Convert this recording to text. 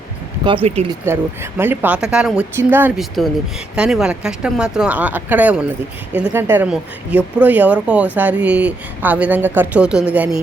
Coffee టీలు ఇస్తున్నారు. మళ్ళీ పాతకాలం వచ్చిందా అనిపిస్తుంది. కానీ వాళ్ళ కష్టం మాత్రం అక్కడే ఉన్నది. ఎందుకంటారేమో ఎప్పుడో ఎవరికో ఒకసారి ఆ విధంగా ఖర్చు అవుతుంది కానీ.